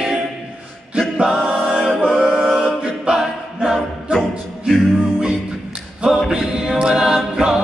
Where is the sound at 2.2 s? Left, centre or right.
Centre.